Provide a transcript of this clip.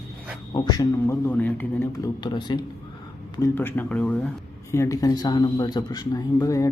Option number 2 या ठिकाणी आपलं उत्तर असेल. पुढील प्रश्नाकडे वळूया. या ठिकाणी 6 नंबरचा प्रश्न आहे. बघा, या.